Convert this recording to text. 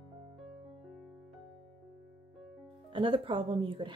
Another problem you could